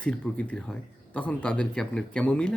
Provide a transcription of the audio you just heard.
প্রকৃতির হয়, তখন তাদেরকে আপনার ক্যামোমিলা।